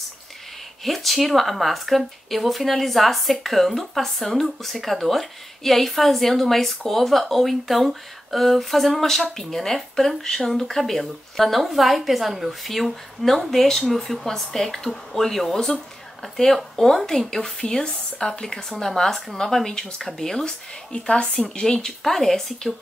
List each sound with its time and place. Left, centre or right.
0.8 s speech: centre
20.4 s speech: left
22.0 s speech: centre